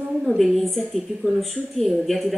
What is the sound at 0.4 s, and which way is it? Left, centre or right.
Speech, centre.